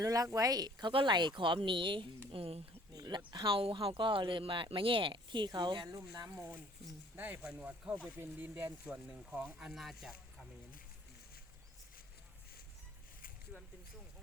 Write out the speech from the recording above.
นุรักษ์ไว้เขาก็ไหลขอมหนี เฮาก็เลยมาแย่ที่เขา ดินแดนลุ่มน้ำมูลได้ผนวดเข้าไปเป็นดินแดนส่วนหนึ่งของอาณาจักรเขมร ที่มันเป็นช่วงของ